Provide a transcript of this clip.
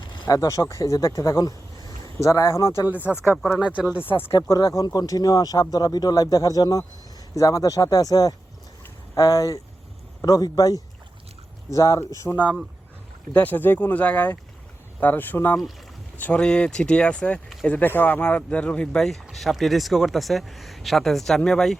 দর্শক, এই যে দেখতে থাকুন, যারা এখনও চ্যানেলটি সাবস্ক্রাইব করে নাই, চ্যানেলটি সাবস্ক্রাইব করে রাখুন কন্টিনিউ সাপ ধরা ভিডিও লাইভ দেখার জন্য। যে আমাদের সাথে আছে এই রফিক ভাই, যার সুনাম দেশে যে কোনো জায়গায় তার সুনাম ছড়িয়ে ছিটিয়ে আছে। এই যে দেখাও, আমাদের রফিক ভাই সাপটি রিস্ক করতেছে, সাথে আছে চানমিয়া ভাই।